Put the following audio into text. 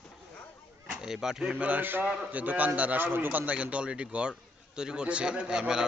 এই ভাটিয়ারী মেলার যে দোকানদাররা, সব দোকানদার কিন্তু অলরেডি ঘর তৈরি করছে এই মেলার।